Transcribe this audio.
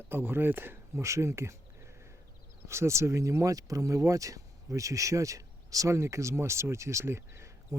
Апгрейд машинки. Все це винімати, промивати, вичищати, сальники змастювати, якщо.